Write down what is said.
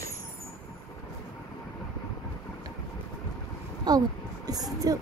Oh, still.